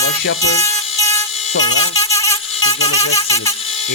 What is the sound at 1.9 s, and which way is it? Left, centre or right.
Mosquito, centre.